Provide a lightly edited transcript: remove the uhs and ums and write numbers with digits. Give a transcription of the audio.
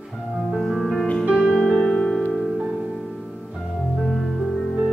(no speech)